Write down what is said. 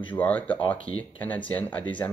Joueur de hockey canadien à des.